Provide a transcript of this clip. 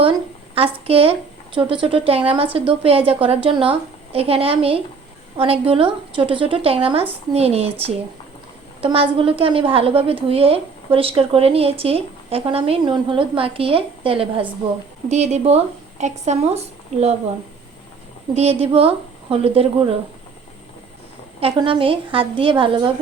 আজকে ছোট ছোট ট্যাংরা মাছের দো পেঁয়াজা করার জন্য এখানে আমি অনেকগুলো ছোট ছোট ট্যাংরা মাছ নিয়ে নিয়েছি। তো মাছগুলোকে আমি ভালোভাবে ধুয়ে পরিষ্কার করে নিয়েছি। এখন আমি নুন হলুদ মাখিয়ে তেলে ভাজবো। দিয়ে দিব 1 চামচ লবণ, দিয়ে দিব হলুদের গুঁড়ো। এখন আমি হাত দিয়ে ভালোভাবে